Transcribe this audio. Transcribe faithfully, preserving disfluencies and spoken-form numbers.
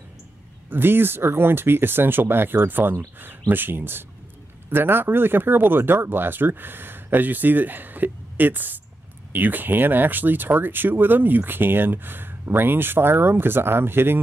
These are going to be essential backyard fun machines. They're not really comparable to a dart blaster. As you see, that it's you can actually target shoot with them. You can range fire them, because I'm hitting.